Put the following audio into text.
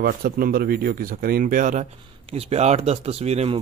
WhatsApp number video की screen पे आ रहा है। इस पे 8-10 तस्वीरें।